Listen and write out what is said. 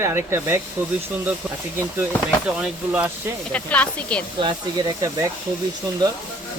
আরেকটা ব্যাগ খুবই সুন্দর। আজকে কিন্তু এই ব্যাগটা অনেকগুলো আসছে। এটা ক্লাসিকের। ক্লাসিকের একটা ব্যাগ খুবই সুন্দর।